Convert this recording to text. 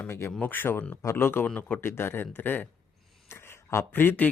ನಮಗೆ ಮೋಕ್ಷವನ್ನು, ಪರಲೋಕವನ್ನು ಕೊಟ್ಟಿದ್ದಾರೆ ಅಂದರೆ ಆ ಪ್ರೀತಿ.